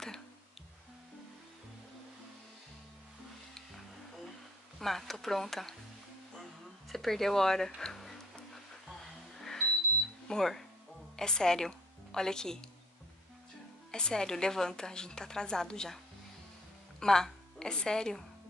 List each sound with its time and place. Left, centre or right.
4.7 s a woman's voice: centre
6.9 s a woman's voice: centre
9.0 s music: centre
10.2 s a woman's voice: centre
13.9 s a woman's voice: centre
17.0 s a woman's voice: centre